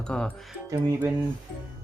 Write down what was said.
ก็จะมีเป็น